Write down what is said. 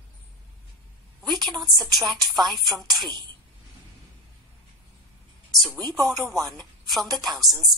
We cannot subtract 5 from 3. So we borrow 1 from the thousands.